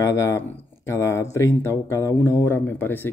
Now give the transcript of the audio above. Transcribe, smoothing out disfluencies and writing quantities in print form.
Cada 30 o cada una hora me parece.